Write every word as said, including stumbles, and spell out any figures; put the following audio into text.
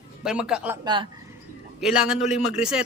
Pag magka-clock ka, kailangan uling mag-reset.